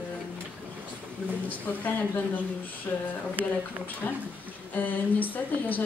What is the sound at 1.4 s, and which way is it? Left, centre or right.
Speech, left.